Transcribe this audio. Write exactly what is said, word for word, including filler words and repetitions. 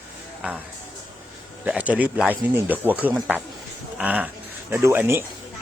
อ่า เดี๋ยวอาจจะรีบไลฟ์นิดนึงเดี๋ยวกลัวเครื่องมันตัด อ่า แล้วดูอันนี้